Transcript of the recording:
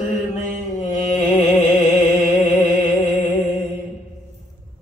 में।